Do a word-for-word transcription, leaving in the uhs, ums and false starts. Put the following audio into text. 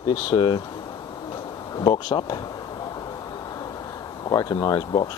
This uh, box up, quite a nice box.